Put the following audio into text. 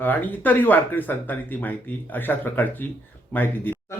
आणि इतरही वारकरी संतांनी ती माहिती अशाच प्रकारची माहिती दिली.